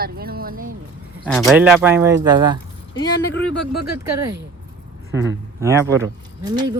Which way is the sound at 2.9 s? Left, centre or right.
Left.